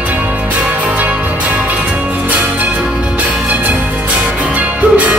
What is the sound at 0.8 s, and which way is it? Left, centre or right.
Music, right.